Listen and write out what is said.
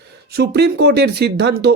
Supreme কোর্টের সিদ্ধান্ত।